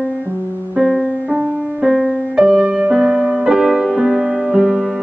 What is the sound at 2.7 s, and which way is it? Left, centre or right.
Music, right.